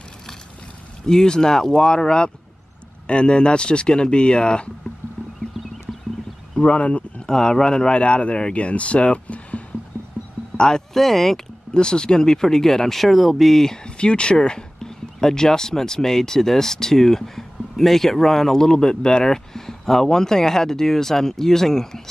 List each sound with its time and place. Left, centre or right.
1.0 s speech: centre
6.5 s speech: left
7.2 s speech: centre; by 9.6 s left
10.5 s music: left
10.9 s speech: centre
11.7 s speech: centre
13.8 s speech: left